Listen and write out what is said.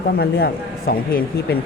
ก็มาเลือก 2 plane ที่เป็น